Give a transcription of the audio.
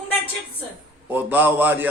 Çıksın. O dağ var ya.